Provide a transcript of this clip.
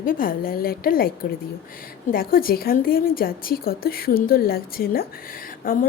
ভালো লাগলে একটা লাইক করে দিও। দেখো যেখান দিয়ে আমি যাচ্ছি কত সুন্দর লাগছে না আমার।